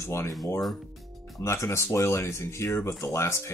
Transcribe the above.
Wanting more. I'm not going to spoil anything here, but the last